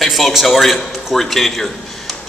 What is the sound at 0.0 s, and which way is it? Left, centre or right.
A man's voice, centre.